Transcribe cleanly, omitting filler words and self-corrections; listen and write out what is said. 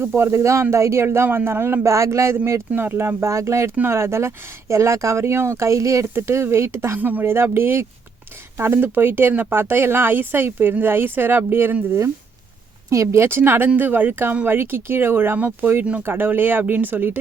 போகிறதுக்கு தான் அந்த ஐடியாவில் தான் வந்தேன். அதனால் நான் பேக்லாம் எதுவுமே எடுத்துன்னு வரல. பேக்லாம் எடுத்துன்னு வராதால எல்லா கவரையும் கையிலேயே எடுத்துகிட்டு வெயிட்டு தாங்க முடியாது, அப்படியே நடந்து போயிட்டே இருந்தேன். பார்த்தா எல்லாம் ஐஸ் ஆகி போயிருந்தது. ஐஸ் வேறு அப்படியே இருந்தது. எப்படியாச்சும் நடந்து வழுக்காமல் வழுக்கி கீழே விழாமல் போயிடணும் கடவுளே அப்படின்னு சொல்லிட்டு.